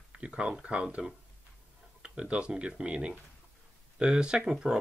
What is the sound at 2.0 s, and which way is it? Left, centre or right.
Speech, right.